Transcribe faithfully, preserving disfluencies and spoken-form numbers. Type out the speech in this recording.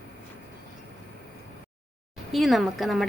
ഇനി നമുക്ക് നമ്മുടെ